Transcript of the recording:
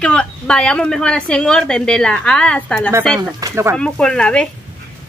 Que vayamos mejor así en orden, de la A hasta la Z. Vamos con la B.